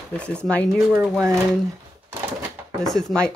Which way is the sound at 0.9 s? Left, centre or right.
Right.